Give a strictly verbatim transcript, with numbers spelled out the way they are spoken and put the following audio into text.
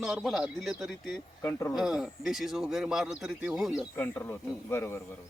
Normal हात दिले तरी ते कंट्रोल होतं. डिशीज वगैरे मारलं तरी ते होऊन जातं. कंट्रोल होतं, बरोबर बरोबर.